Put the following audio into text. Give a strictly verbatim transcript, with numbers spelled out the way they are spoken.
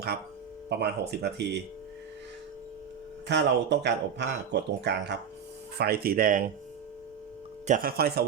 ครับ ประมาณ หกสิบ นาที ถ้าเราต้องการอบผ้ากดตรงกลางครับ ไฟสีแดง จะค่อยๆส